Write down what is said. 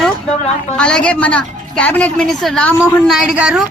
అలాగే మన cabinet minister Rammohan Naidu గారు.